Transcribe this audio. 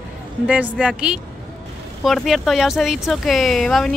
Desde aquí. Por cierto, ya os he dicho que va a venir.